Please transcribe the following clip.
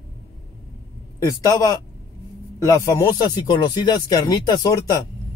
Estaba las famosas y conocidas Carnitas Horta.